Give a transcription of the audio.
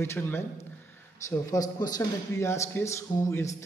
Mutual Man. So first question that we ask is, who is